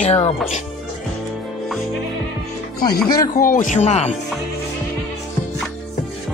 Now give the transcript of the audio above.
Terrible. Come on, you better go out with your mom.